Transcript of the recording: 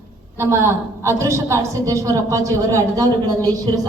ನಮ್ಮ ಅದೃಶ್ಯ ಕಾಡಸಿದ್ದೇಶ್ವರ ಅಪ್ಪಾಜಿಯವರ ಅಡ್ದಾರುಗಳಲ್ಲಿ ಶಿರಸ.